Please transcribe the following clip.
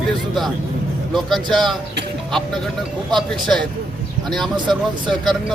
ते सुद्धा लोकांच्या आपल्याकडनं खूप अपेक्षा आहेत आणि आम्हा सर्व सहकाऱ्यांना.